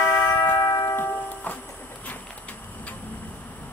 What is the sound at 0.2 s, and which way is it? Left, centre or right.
Tubular bells, left.